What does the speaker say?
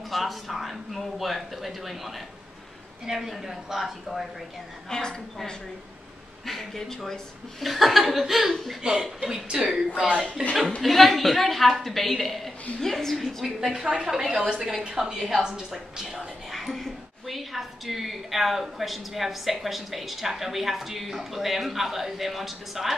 Class time, more work that we're doing on it. And everything you do in class, you go over again that night. And it's compulsory. You don't get a choice. Well, we do, but You don't have to be there. Yes, we do. They kind of can't make it unless they're going to come to your house and just like, get on it now. We have to, our questions, we have set questions for each chapter. We have to put them, upload them onto the site.